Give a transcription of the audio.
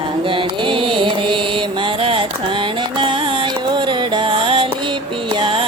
આંગણે રે, મારા છાણના ઓરડા લીપિયા.